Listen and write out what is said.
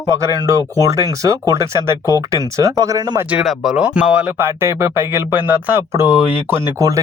ఒక రెండు cool drinks ఎంత కోక్ టిన్స్, ఒక రెండు మజ్జిగ డబ్బాలు. మా వాళ్ళు పార్టీ అయిపోయి పైకి వెళ్ళిపోయిన తర్వాత అప్పుడు ఈ కొన్ని కూల్